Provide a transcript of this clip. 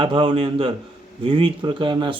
આ ભાવની અંદર વિવિધ પ્રકારના.